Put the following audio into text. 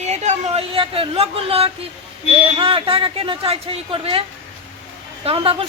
এটা লোক বললো কি হ্যাঁ, টাকা কেন চাইছে, ই করবে। তো আমরা বলছি।